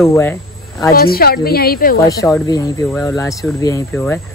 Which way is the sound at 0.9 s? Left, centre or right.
Left.